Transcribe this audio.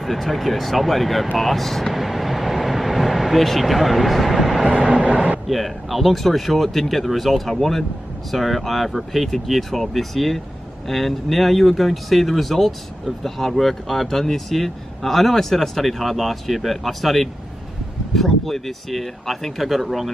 The Tokyo subway to go past. There she goes. Yeah, long story short, didn't get the result I wanted, so I've repeated year 12 this year, and now you are going to see the result of the hard work I've done this year. I know I said I studied hard last year, but I've studied properly this year. I think I got it wrong.